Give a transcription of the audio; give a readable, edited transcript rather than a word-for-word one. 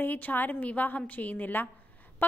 ആഗ്രഹിച്ചാരും വിവാഹം ചെയ്യുന്നില്ല.